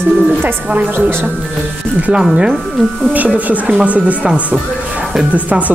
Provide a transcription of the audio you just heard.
To jest chyba najważniejsze. Dla mnie przede wszystkim masę dystansu. Dystansu.